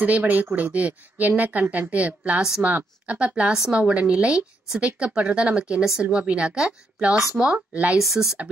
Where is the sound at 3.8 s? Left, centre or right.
Centre.